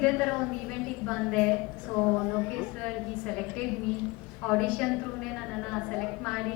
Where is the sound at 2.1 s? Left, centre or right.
Centre.